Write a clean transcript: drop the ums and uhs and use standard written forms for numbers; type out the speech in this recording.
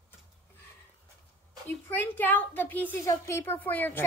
You print out the pieces of paper for your